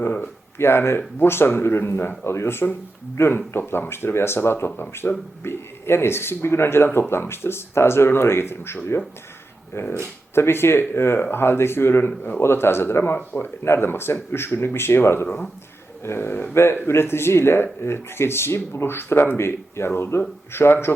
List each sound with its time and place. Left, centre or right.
0.6 s speech: left